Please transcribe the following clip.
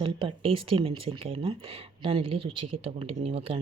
ಸ್ವಲ್ಪ ಟೇಸ್ಟಿ ಮೆಣಸಿನ್ಕಾಯಿನ ನಾನಿಲ್ಲಿ ರುಚಿಗೆ ತೊಗೊಂಡಿದ್ದೀನಿ. ಒಗ್ಗರಣೆ.